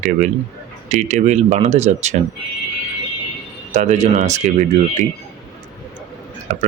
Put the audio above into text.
টি table বানাতে চাচ্ছেন, তাদের জন্য আজকে ভিডিওটি। আপনারা।